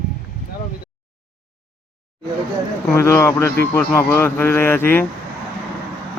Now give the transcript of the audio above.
મિત્રો, આપણે ટી પોસ્ટમાં પ્રવેશ કરી રહ્યા છીએ.